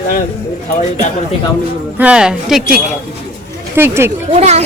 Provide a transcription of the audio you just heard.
হ্যাঁ, ঠিক ঠিক ঠিক ঠিক।